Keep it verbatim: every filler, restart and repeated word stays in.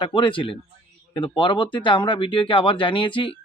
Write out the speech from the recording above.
করেছিলেন, কিন্তু পরবর্তীতে আমরা বিডিওকে আবার জানিয়েছি।